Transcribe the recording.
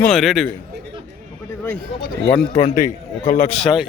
Rate ఇవి 120, 1 లక్ష.